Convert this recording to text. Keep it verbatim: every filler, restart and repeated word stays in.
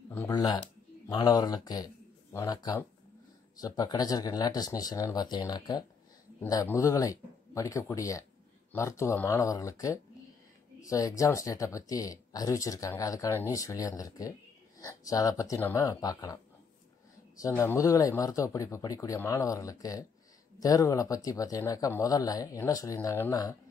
அன்புள்ள மாணவர்களுக்கு வணக்கம். ஸோ இப்போ கிடைச்சிருக்க லேட்டஸ்ட் நியூஸ் என்னென்னு பார்த்தீங்கன்னாக்கா, இந்த முதுகலை படிக்கக்கூடிய மருத்துவ மாணவர்களுக்கு ஸோ எக்ஸாம்ஸ் டேட்டை பற்றி அறிவிச்சிருக்காங்க. அதுக்கான நியூஸ் வெளியே வந்திருக்கு. ஸோ அதை பற்றி நம்ம பார்க்கலாம். ஸோ இந்த முதுகலை மருத்துவ படிப்பு படிக்கக்கூடிய மாணவர்களுக்கு தேர்வுகளை பற்றி பார்த்தீங்கன்னாக்கா, முதல்ல என்ன சொல்லியிருந்தாங்கன்னா,